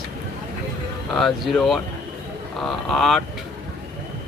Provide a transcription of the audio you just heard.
018।